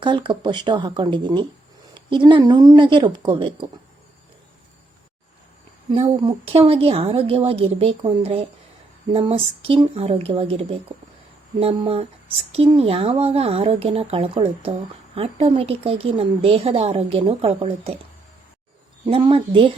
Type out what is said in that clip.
ಕಾಲು ಕಪ್ಪಷ್ಟು ಹಾಕ್ಕೊಂಡಿದ್ದೀನಿ. ಇದನ್ನು ನುಣ್ಣಗೆ ರುಬ್ಕೋಬೇಕು. ನಾವು ಮುಖ್ಯವಾಗಿ ಆರೋಗ್ಯವಾಗಿರಬೇಕು ಅಂದರೆ ನಮ್ಮ ಸ್ಕಿನ್ ಆರೋಗ್ಯವಾಗಿರಬೇಕು. ನಮ್ಮ ಸ್ಕಿನ್ ಯಾವಾಗ ಆರೋಗ್ಯನ ಕಳ್ಕೊಳ್ಳುತ್ತೋ, ಆಟೋಮೆಟಿಕ್ಕಾಗಿ ನಮ್ಮ ದೇಹದ ಆರೋಗ್ಯನೂ ಕಳ್ಕೊಳ್ಳುತ್ತೆ. ನಮ್ಮ ದೇಹ.